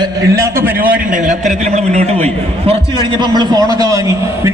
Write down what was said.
ഇല്ലാത്ത പരിപാടി ഉണ്ടായിരുന്നില്ല. അത്തരത്തിൽ നമ്മൾ മുന്നോട്ട് പോയി. കുറച്ച് കഴിഞ്ഞപ്പോൾ നമ്മൾ ഫോണൊക്കെ വാങ്ങി.